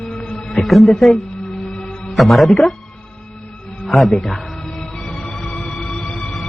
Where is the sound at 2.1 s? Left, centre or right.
Centre.